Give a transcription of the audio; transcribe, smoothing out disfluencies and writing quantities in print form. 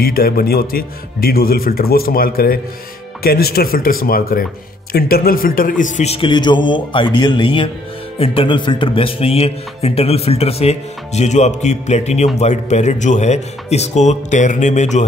D type बनी होती है, D nozzle filter, वो इस्तेमाल करें। कैनिस्टर फिल्टर इस्तेमाल करें। इंटरनल फिल्टर इस फिश के लिए जो है वो आइडियल नहीं है, internal filter best नहीं है। इंटरनल फिल्टर से ये जो आपकी platinum white parrot जो है इसको तैरने में जो